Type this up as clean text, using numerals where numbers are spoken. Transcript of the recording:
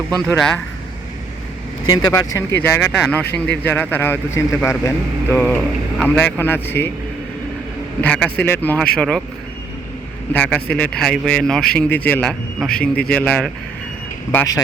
বন্ধুরা, চিনতে পারছেন কি জায়গাটা? নরসিংদীর যারা, তারা হয়তো চিনতে পারবেন। তো আমরা এখন আছি ঢাকা সিলেট মহাসড়ক, ঢাকা সিলেট হাইওয়ে, নরসিংদী জেলা, নরসিংদী জেলার বাসায়।